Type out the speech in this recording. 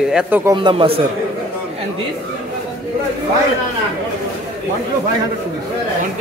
এত কম দাম মাছের। And this? 1 kilo 500 rupees.